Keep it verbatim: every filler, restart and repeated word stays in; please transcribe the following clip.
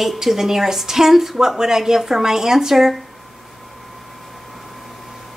To the nearest tenth, what would I give for my answer?